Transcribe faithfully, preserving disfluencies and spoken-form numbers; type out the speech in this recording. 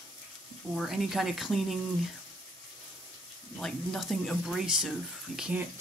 or any kind of cleaning, like nothing abrasive. You can't.